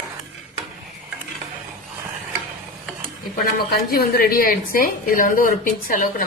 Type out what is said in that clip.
இப்போ நம்ம கஞ்சி வந்து ரெடி ஆயிடுச்சு. இதுல வந்து ஒரு பிஞ்ச் அளவுக்கு.